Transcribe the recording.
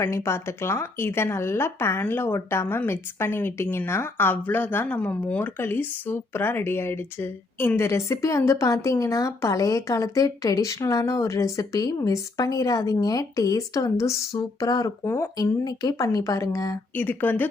பண்ணி பார்த்துக்கலாம். இதை நல்லா பேனில் ஒட்டாமல் மிக்ஸ் பண்ணி விட்டிங்கன்னா அவ்வளோதான், நம்ம மோர்களி சூப்பராக ரெடி ஆயிடுச்சு. இந்த ரெசிபி வந்து பார்த்தீங்கன்னா பழைய காலத்து ட்ரெடிஷ்னலான ஒரு ரெசிபி, மிஸ் பண்ணிடாதீங்க. டேஸ்ட் வந்து சூப்பராக இருக்கும். இன்றைக்கே பண்ணி பாருங்கள். இதுக்கு வந்து